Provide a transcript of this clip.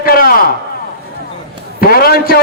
करा पोरांच्या.